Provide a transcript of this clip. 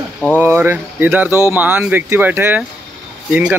और इधर दो महान व्यक्ति बैठे हैं, इनका।